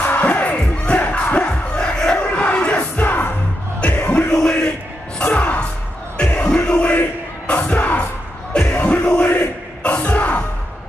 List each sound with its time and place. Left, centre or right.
0.0 s crowd: left
3.8 s music: left